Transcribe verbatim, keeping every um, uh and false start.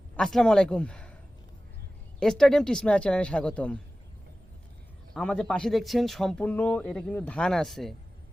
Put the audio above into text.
আসসালামু আলাইকুম, স্টাডিয়াম টিসমায়া চ্যানেলে স্বাগতম। আমাদের পাশে দেখছেন সম্পূর্ণ এটা কিন্তু ধান আছে।